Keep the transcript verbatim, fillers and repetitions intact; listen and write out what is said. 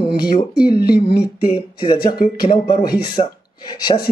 Ngiyo illimité, c'est-à-dire que kina uparo hisa. Shasi.